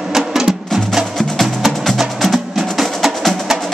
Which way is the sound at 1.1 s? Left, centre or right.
Centre.